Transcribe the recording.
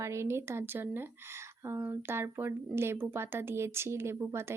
পারিনি তার জন্যে। তারপর লেবু পাতা দিয়েছি, লেবু পাতা।